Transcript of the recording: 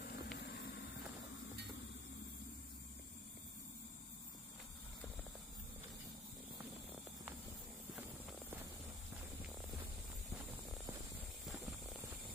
(no speech)